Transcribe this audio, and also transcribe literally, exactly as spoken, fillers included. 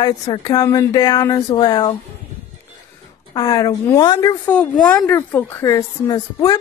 Lights are coming down as well. I had a wonderful, wonderful Christmas with